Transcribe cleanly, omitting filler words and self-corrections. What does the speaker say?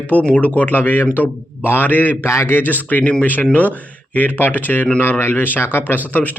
3 కోట్ల వ్యయంతో భారీ బ్యాగేజ్ స్క్రీనింగ్ మిషన్ను ఏర్పాటు చేయనున్నారు రైల్వే శాఖ. ప్రస్తుతం.